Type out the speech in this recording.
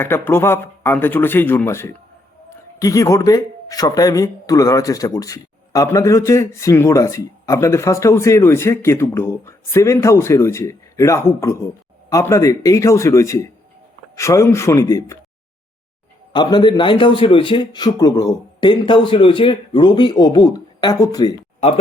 একটা প্রভাব আনতে চলেছে এই জুন মাসে। কি কি ঘটবে সবটাই আমি তুলে ধরার চেষ্টা করছি। আপনাদের হচ্ছে সিংহ রাশি, আপনাদের ফার্স্ট হাউসে রয়েছে কেতু গ্রহ, সেভেন্থ হাউসে রয়েছে রাহু গ্রহ, আপনাদের এইট হাউসে রয়েছে স্বয়ং শনিদেব, আপনাদের নাইন্থ হাউসে রয়েছে শুক্র গ্রহ, 10th হাউসে রয়েছে রবি ও বুধ একত্রে।